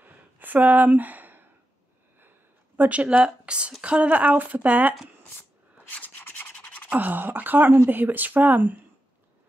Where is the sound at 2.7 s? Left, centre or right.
Right.